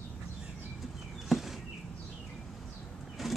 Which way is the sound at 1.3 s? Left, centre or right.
Centre.